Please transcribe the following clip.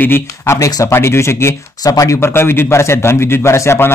લીધી. આપણે એક સપાટી જોઈ શકીએ. સપાટી ઉપર કયો વિદ્યુત ભાર હશે? ધન વિદ્યુત ભાર હશે આપણને.